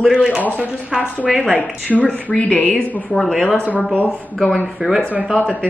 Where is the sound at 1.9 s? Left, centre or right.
Left.